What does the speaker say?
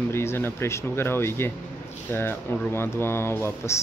مریض نے آپریشن وغیرہ ہوئی گئے تے ہن رواں دواں واپس۔